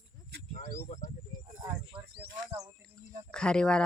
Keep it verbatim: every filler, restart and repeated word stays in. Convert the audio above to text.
खारीवाला.